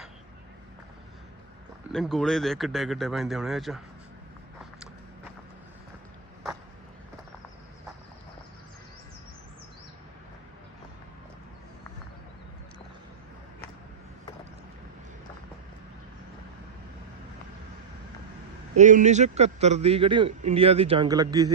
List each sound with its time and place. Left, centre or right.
1.9 s speech: centre
18.8 s a man's voice: right